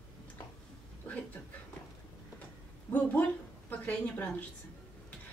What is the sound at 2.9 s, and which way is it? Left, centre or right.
Speech, left.